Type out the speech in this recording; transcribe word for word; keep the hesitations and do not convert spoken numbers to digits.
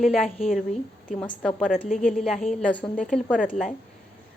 आहे हिरवी, ती मस्त परतली गेलेली आहे. लसूण देखील परतला आहे.